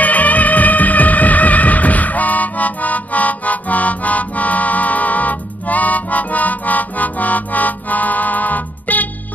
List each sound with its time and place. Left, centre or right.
0.0 s music: left